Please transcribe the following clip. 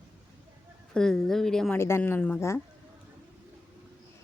Full video ಮಾಡಿದ್ದಾನೆ ನನ್ನ ಮಗ.